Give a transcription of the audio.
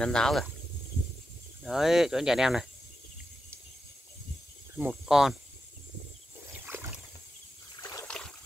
Rắn giáo rồi. Đấy, chỗ anh đèn em này. Một con.